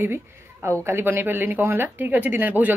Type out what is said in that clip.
କହିବି। ଆଉ କାଲି ବନେଇ ପାରିଲିନି, କ'ଣ ହେଲା? ଠିକ୍ ଅଛି, ଦିନେ ବହୁତ।